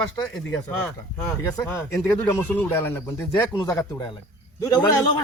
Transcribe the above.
পাঁচটা, এদিকে আছে পাঁচটা। ঠিক আছে, এদিকে দুইটা মৌসুমি উড়াই লাইন লাগবে, যে কোনো জায়গাতে উড়াই লাগবে। দুইটা উড়াই।